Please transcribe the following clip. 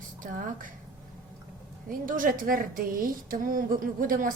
Ось так. Він дуже твердий, тому ми будемо